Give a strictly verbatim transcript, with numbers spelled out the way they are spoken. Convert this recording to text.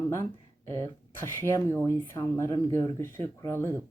E, taşıyamıyor o insanların görgüsü, kuralı.